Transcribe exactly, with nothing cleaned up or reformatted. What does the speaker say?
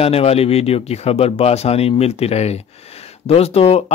आने वाली वीडियो की खबर बासानी मिलती रहे। दोस्तों।